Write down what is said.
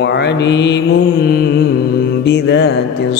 عليم بذات.